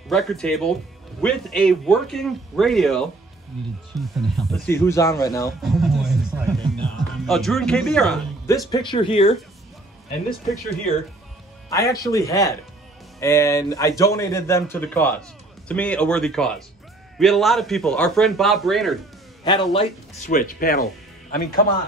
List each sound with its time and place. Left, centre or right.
0.1 s speech: centre
11.7 s a man's voice: centre
19.4 s speech: centre